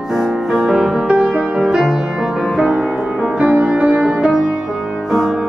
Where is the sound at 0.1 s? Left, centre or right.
Centre.